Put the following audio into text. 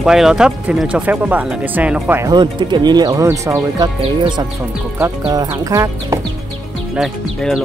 Quay nó thấp thì nó cho phép các bạn là cái xe nó khỏe hơn, tiết kiệm nhiên liệu hơn so với các cái sản phẩm của các hãng khác. Đây là.